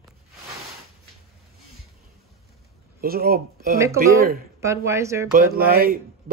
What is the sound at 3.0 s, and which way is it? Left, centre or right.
Speech, right.